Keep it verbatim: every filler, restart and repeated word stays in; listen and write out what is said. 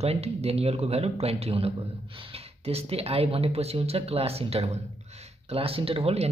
Twenty, then एलको value twenty हुन गयो। त्यस्तै आई भनेपछि हुन्छ class interval. Class interval.